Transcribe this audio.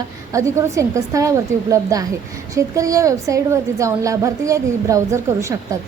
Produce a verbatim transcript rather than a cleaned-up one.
अधिकृत संकेतस्थळावरती उपलब्ध आहे. शेतकरी या वेबसाईटवरती जाऊन लाभार्थी यादी ब्राउझर करू शकतात.